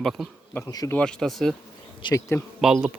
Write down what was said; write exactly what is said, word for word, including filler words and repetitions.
Bakın. Bakın şu duvar çıtası çektim. Ballı.